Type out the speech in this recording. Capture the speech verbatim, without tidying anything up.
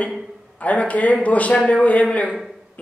ఆమెకి ఏం దోషాలు లేవు, ఏం లేవు.